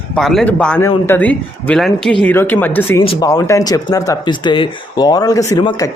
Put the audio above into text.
పర్లేదు, బాగానే ఉంటుంది. విలన్కి హీరోకి మధ్య సీన్స్ బాగుంటాయని చెప్తున్నారు తప్పిస్తే ఓవరాల్గా సినిమా.